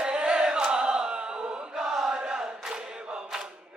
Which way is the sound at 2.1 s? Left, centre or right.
Right.